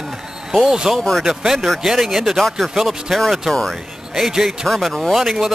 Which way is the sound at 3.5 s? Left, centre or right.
Centre.